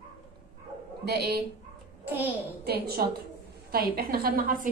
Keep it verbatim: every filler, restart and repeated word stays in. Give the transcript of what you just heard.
ده إيه؟ ت. ت، شاطر. طيب إحنا خدنا حرف.